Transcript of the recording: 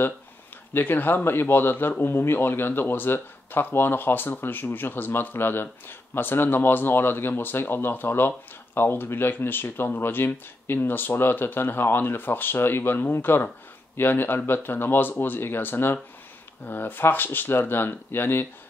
Lekin hamma ibodatlar umumiy olganda o'zi taqvoni hosil qilish uchun xizmat qiladi. Masalan, namozni oladigan bo'lsak, Alloh taolo: "A'udhu billahi minash shaytonir rojim. Inna solata tanha anil fahsha'i val munkar." Ya'ni albatta namoz o'z egasini fahsh ishlardan, ya'ni.